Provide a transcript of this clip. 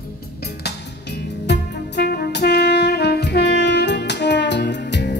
(no speech)